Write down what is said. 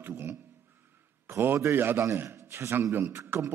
두고 거대 야당의 채상병 특검법.